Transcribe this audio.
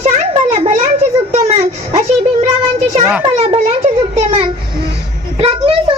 शान, भल्या भल्यांची झुकते मान. अशी भीमरावांची शान, भल्या भल्यांची झुकते मान. प्रज्ञा.